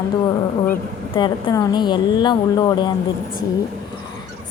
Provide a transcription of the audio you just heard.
வந்து ஒரு திரத்துனோடனே எல்லாம் உள்ளே ஓடியாந்துருச்சு.